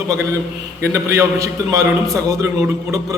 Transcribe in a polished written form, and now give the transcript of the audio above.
പകലിലും എന്റെ പ്രിയ അഭിഷിക്തന്മാരോടും സഹോദരങ്ങളോടും കൂടെ.